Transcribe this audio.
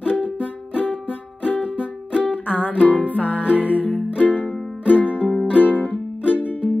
I'm on fire.